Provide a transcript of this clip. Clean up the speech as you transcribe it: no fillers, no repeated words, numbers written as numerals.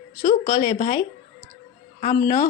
શું કલે ભાઈ? આમ ન.